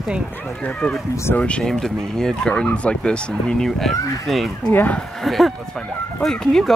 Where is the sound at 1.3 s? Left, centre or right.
Left.